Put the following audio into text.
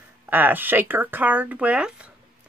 shaker card with.